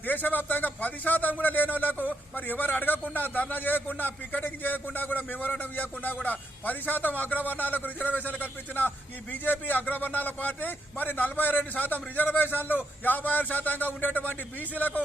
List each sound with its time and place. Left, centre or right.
0.0 s a man's voice: left